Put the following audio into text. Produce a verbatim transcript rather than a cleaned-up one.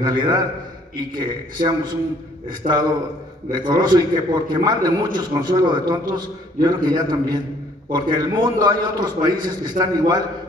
Realidad y que seamos un Estado decoroso y que porque mande muchos consuelo de tontos, yo creo que ya también, porque el mundo hay otros países que están igual.